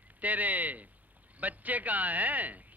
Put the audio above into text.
तेरे बच्चे कहाँ हैं?